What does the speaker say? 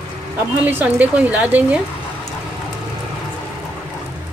अब हम इस अंडे को हिला देंगे।